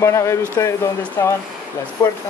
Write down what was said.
Van a ver ustedes dónde estaban las puertas.